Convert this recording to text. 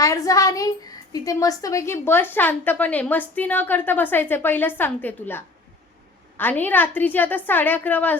बाहेर जा आणि तिथे मस्तपैकी बस शांतपणे, मस्ती न करता बसायचंय, पहिलंच सांगते तुला. आणि रात्रीचे आता 11:30 वाजले.